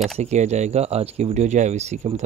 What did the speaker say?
कैसे किया जाएगा, आज की वीडियो जो है इसी के।